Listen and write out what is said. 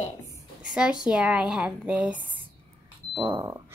So here I have this. Oh.